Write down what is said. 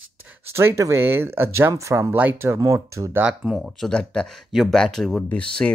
straight away a jump from lighter mode to dark mode so that your battery would be saved.